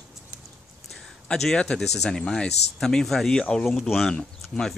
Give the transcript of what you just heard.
A dieta desses animais também varia ao longo do ano, uma